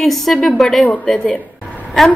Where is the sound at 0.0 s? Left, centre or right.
Centre.